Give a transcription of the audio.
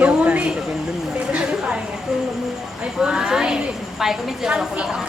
ดียวกันแต่เป็นรุ่นน้อง ไปก็ไม่เจอหรอกคนละคณะ